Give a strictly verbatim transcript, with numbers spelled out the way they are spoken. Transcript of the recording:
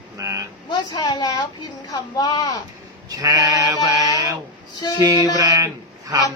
นะ เมื่อแชร์แล้วพิมพ์คำว่า แชร์แล้ว ชื่อเล่น คำ